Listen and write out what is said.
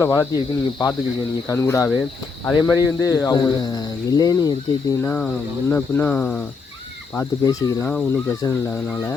வளர்த்தி இருக்கு, நீங்கள் பார்த்துக்கிறீங்க நீங்கள் கண்கூடாவே. அதே மாதிரி வந்து அவங்க விலைன்னு எடுத்துக்கிட்டிங்கன்னா முன்ன பின்ன பார்த்து பேசிக்கலாம், ஒன்றும் பிரச்சனை இல்லை. அதனால்.